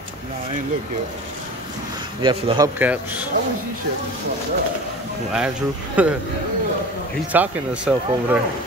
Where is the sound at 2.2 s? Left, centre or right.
Centre.